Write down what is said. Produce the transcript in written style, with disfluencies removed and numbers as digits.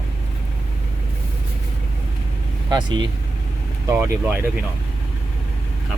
ทาสี ต่อเรียบร้อยเด้อพี่น้อง ครับ